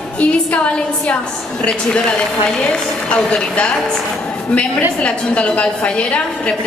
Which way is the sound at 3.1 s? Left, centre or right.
Centre.